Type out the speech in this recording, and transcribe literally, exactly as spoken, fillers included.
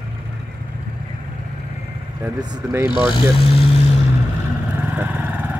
And this is the main market.